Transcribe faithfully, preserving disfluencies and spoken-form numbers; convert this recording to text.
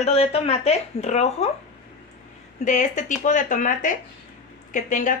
Caldo de tomate rojo, de este tipo de tomate que tenga.